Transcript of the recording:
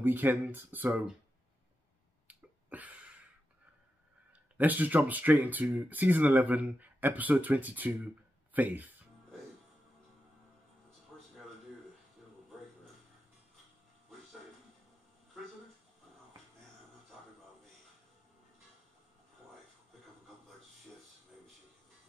Weekend. So let's just jump straight into season 11, episode 22, Faith. Hey, what's a person got to do to get a little break around here? What'd you say? Prisoner? Oh, man, I'm not talking about me. My wife will pick up a couple extra shifts. Maybe she can.